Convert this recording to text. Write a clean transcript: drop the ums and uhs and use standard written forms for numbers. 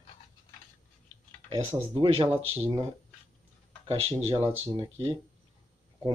Essas duas gelatinas, caixinha de gelatina aqui, com